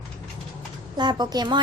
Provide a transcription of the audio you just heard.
ลายโปเกมอน